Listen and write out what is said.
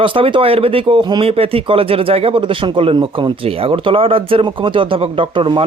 প্রস্তাবিত আয়ুর্বেদিক ও হোমিওপ্যাথিক কলেজের জায়গা পরিদর্শন করলেন মুখ্যমন্ত্রী। আগরতলা রাজ্যের মুখ্যমন্ত্রী অধ্যাপক ডক্টর।